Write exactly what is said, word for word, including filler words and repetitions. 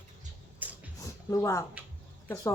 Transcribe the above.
หรือว่า จักส